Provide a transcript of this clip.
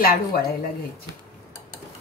लाडू वळायला घ्यायचे.